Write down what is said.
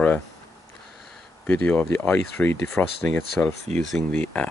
A video of the i3 defrosting itself using the app.